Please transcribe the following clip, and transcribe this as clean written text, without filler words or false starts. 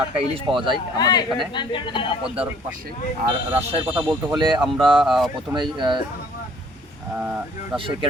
টাটকা ইলিশ পাওয়া যায় আমাদের এখানে পদ্মার পাশে। আর রাজশাহীর কথা বলতে হলে আমরা প্রথমেই রাজশাহী।